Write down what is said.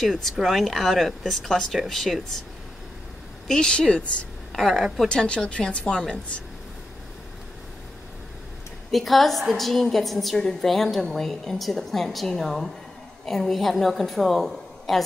Shoots growing out of this cluster of shoots. These shoots are our potential transformants. Because the gene gets inserted randomly into the plant genome and we have no control as